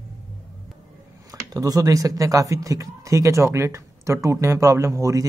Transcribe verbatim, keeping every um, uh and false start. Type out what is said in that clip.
तो दोस्तों देख सकते हैं काफ़ी थिक थिक है चॉकलेट, तो टूटने में प्रॉब्लम हो रही थी।